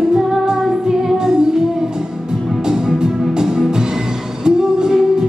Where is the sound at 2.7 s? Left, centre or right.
Right.